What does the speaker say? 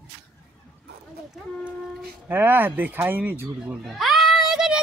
है देखा ही नहीं, झूठ बोल रहा है।